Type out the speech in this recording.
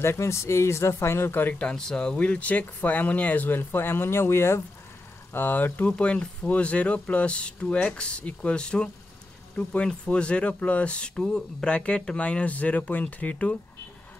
That means A is the final correct answer. We'll check for ammonia as well. For ammonia we have 2.40 plus 2x equals to 2.40 plus 2 bracket minus 0.32.